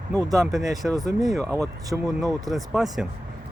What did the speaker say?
Ну, dumping я ще розумію, а от чому no trespassing?